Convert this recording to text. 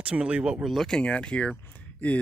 Ultimately, what we're looking at here is